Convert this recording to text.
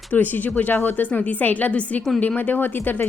तुळशीची पूजा होतच नव्हती. साईडला दुसरी कुंडीमध्ये होती तर.